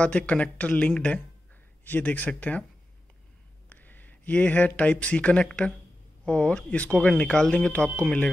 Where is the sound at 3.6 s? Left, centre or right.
Left.